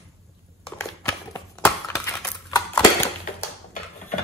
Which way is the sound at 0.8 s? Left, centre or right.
Centre.